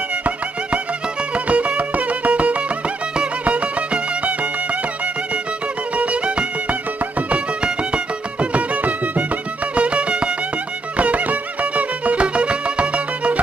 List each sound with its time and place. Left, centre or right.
1.3 s music: right
5.9 s music: right